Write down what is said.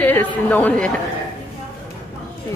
这是新东西。